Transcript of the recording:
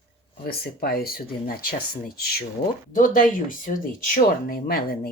Висипаю сюди на часничок, додаю сюди чорний мелений.